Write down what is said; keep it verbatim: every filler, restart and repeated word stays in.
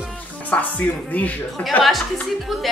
Assassino, ninja. Eu acho que se puder.